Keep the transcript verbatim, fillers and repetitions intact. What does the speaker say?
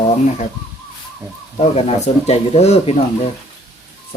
องนะครับ เต้าก็น่าสนใจอยู่เด้อพี่น้องเด้อ